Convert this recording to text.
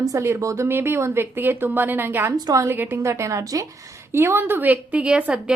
ಅಲ್ಲಿ ಇರ್ಬೋದು. May be ಒಂದು ವ್ಯಕ್ತಿಗೆ ತುಂಬಾನೇ, ನಂಗೆ I am strongly getting that energy. ಈ ಒಂದು ವ್ಯಕ್ತಿಗೆ ಸದ್ಯ.